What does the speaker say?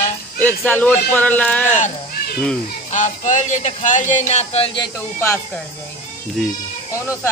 एक साल वोट पड़ल है। आ कल जाई तो खाल जाई, ना कल जाई तो उपास कर जाई। जी। कोनो।